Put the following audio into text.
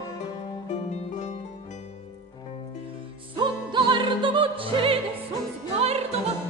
S'un dardo m'uccide, s'un sguardo.